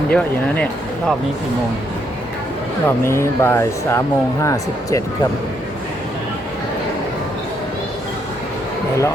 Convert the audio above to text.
เยอะอยู่นะเนี่ย รอบนี้กี่โมง รอบนี้บ่าย3:57ครับ เดี๋ยวเรา